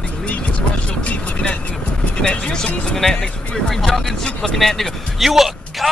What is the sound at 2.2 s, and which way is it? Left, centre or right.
Speech, left.